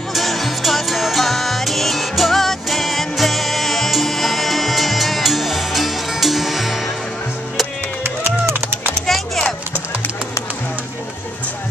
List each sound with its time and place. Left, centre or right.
0.1 s music: centre
8.0 s a sound: right
9.0 s music: centre